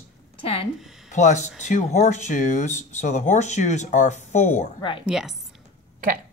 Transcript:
10. Plus 2 horseshoes. So the horseshoes are 4. Right. Yes. Okay.